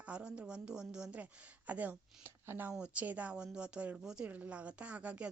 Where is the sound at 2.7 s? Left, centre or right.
Centre.